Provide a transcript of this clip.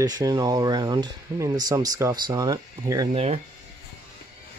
All around. I mean, there's some scuffs on it here and there.